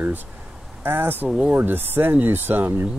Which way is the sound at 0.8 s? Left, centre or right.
Right.